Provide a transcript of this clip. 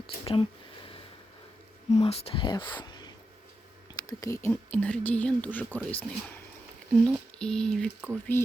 Це прям must have. Такий інгредієнт дуже корисний. Ну і вікові.